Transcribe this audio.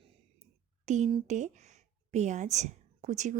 3টে পেঁয়াজ কুচি।